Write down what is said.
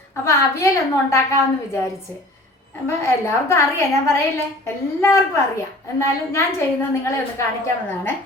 അപ്പോൾ അവിയലൊന്ന് ഉണ്ടാക്കാമെന്ന് വിചാരിച്ച്. അപ്പം എല്ലാവർക്കും അറിയാം, ഞാൻ പറയില്ലേ, എല്ലാവർക്കും അറിയാം. എന്നാലും ഞാൻ ചെയ്യുന്നത് നിങ്ങളെ ഒന്ന് കാണിക്കാമെന്നാണ്.